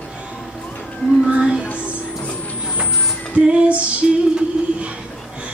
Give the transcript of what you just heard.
Mas desde.